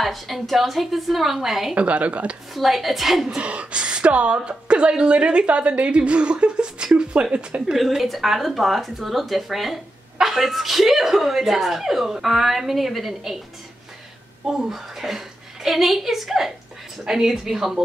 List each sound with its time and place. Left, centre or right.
0.0 s speech: centre
1.8 s a woman's voice: right
2.5 s speech: centre
3.3 s a woman's voice: right
7.7 s speech: centre
14.4 s a woman's voice: centre